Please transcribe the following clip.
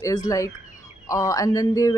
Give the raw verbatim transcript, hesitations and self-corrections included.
Is like, uh, and then they.